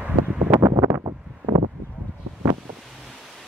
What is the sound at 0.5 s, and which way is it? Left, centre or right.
Wind noise, right.